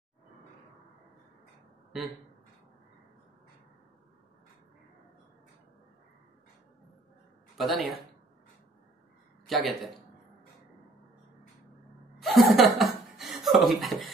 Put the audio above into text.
पता नहीं यार क्या कहते हैं।